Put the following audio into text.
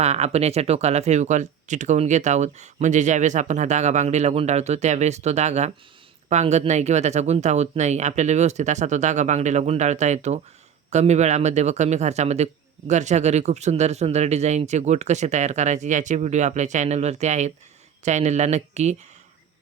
आपण याच्या टोकाला फेविकॉल चिटकवून घेत आहोत. म्हणजे ज्यावेळेस आपण हा धागा बांगडीला गुंडाळतो त्यावेळेस तो धागा पांगत नाही किंवा त्याचा गुंता होत नाही. आपल्याला व्यवस्थित असा तो धागा बांगडीला गुंडाळता येतो. कमी वेळामध्ये व कमी खर्चामध्ये घरच्या घरी खूप सुंदर सुंदर डिझाईनचे गोट कसे तयार करायचे याचे व्हिडिओ आपल्या चॅनलवरती आहेत. चॅनलला नक्की.